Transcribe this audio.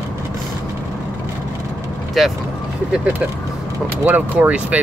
Definitely. One of Corey's favorite.